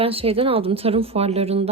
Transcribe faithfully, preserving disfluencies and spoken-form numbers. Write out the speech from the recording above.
Ben şeyden aldım, tarım fuarlarından.